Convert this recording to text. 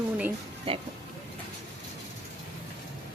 নেই, দেখো।